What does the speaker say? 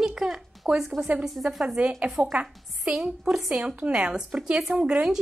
Única coisa que você precisa fazer é focar 100% nelas, porque esse é um grande